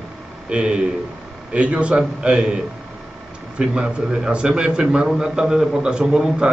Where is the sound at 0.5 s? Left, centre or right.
Centre.